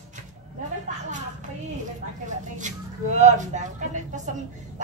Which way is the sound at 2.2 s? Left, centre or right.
Right.